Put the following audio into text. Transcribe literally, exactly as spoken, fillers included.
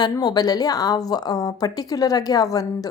ನನ್ನ ಮೊಬೈಲಲ್ಲಿ ಆ ಪರ್ಟಿಕ್ಯುಲರಾಗಿ ಆ ಒಂದು.